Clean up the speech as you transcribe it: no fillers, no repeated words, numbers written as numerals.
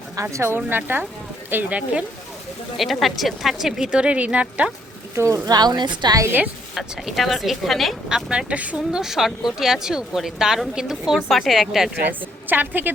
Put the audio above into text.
আচ্ছা, ওড়নাটা এই দেখেন, এটা থাকছে ভিতরের ইনারটা একটু রাউন্ড স্টাইলের। আচ্ছা, এটা আবার এখানে আপনার একটা সুন্দর শর্ট কোটি আছে উপরে, দারুণ কিন্তু 4 পার্টের একটা ড্রেস। 4 থেকে।